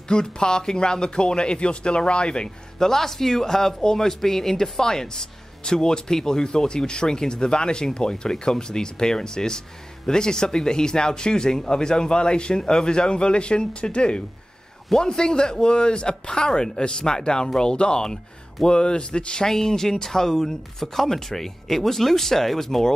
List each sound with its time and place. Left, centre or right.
0.1 s speech: left
2.8 s speech: centre; by 19.4 s left
19.4 s speech: centre